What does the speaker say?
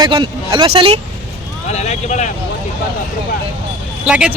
ಒಂದು ಅಲ್ವಾ ಶಾಲಿ? ಲಗೇಜ್.